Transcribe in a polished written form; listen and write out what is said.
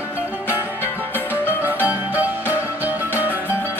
(no speech)